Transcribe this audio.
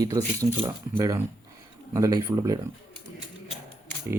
Heat resistance ഉള്ള ബ്ലേഡാണ്, നല്ല ലൈഫുള്ള ബ്ലേഡാണ്. ഈ